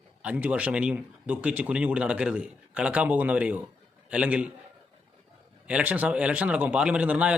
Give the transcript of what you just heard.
5 വർഷം ഇനിയും ദുഃഖിച്ച് കുനിഞ്ഞുകൂടി നടക്കരുത്. കിളക്കാൻ പോകുന്നവരെയോ അല്ലെങ്കിൽ എലക്ഷൻ നടക്കും, പാർലമെൻറ്റ് നിർണായക.